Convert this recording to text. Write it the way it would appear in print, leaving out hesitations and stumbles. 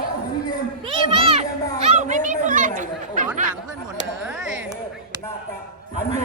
ดีมาก เอ้าไม่มีเพื่อน ย้อนหลังเพื่อนหมดเลย น่าจะ